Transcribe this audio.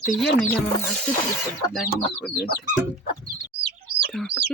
Є, але я вам насиплю, щоб туди не ходити. Так.